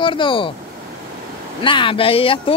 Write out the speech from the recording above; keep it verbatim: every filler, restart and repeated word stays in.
Gordo. Nah, ve ahí ya estuvo.